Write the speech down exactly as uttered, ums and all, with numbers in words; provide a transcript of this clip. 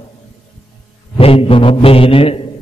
Sentono bene.